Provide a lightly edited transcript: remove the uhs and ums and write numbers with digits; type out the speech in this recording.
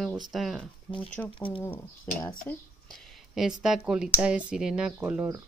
Me gusta mucho cómo se hace. Esta colita de sirena color